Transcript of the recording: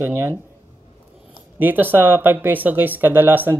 Yan. Dito sa 5 peso guys, kadalasan.